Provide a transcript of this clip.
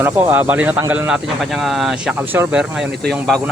Na po, bali natanggalan natin yung kanyang shock absorber. Ngayon ito yung bago.